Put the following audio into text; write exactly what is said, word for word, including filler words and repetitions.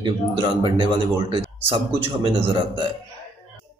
के दौरान बढ़ने वाले वोल्टेज, सब कुछ हमें नज़र आता है।